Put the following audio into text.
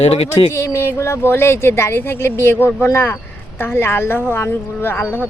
এটা কি ঠিক? যে মেয়েগুলো বলে যে দাঁড়িয়ে থাকলে বিয়ে করব না, তাহলে আল্লাহ, আমি বলবো আল্লাহ।